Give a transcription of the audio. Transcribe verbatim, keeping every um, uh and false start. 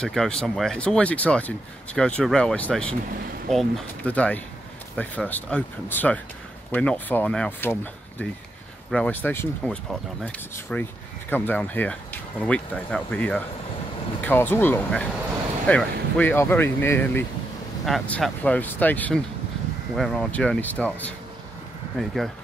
To go somewhere. It's always exciting to go to a railway station on the day they first open. So we're not far now from the railway station. Always park down there because it's free. If you come down here on a weekday, that'll be uh, the cars all along there. Anyway, we are very nearly at Taplow Station, where our journey starts. There you go.